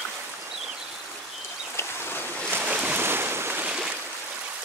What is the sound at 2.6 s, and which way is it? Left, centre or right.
Boat, right.